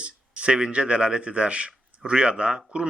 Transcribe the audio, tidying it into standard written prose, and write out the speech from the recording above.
Sevince delalet eder. Rüyada kuru